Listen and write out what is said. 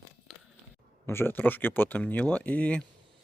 Вже трошки потемніло і.